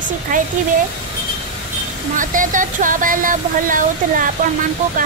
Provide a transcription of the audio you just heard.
ଖାଇଥିବେ। ମତେ ତ ଛୁଆ ବେଲେ ଭଲ୍ ଲାଗୁଥିଲା, ଆପଣମାନଙ୍କୁ।